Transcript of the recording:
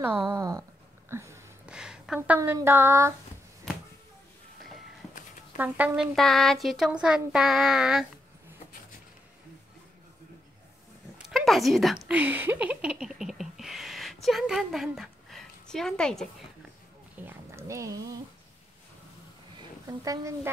너. 방 닦는다. 방 닦는다. 지우 청소한다. 한다, 지우다. 지우 한다, 한다, 한다. 지우 한다, 이제. 안 하네. 방 닦는다.